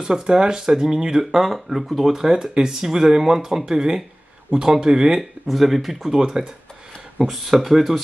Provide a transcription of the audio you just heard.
Sauvetage, ça diminue de 1 le coût de retraite, et si vous avez moins de 30 PV ou 30 PV, vous avez plus de coût de retraite. Donc ça peut être aussi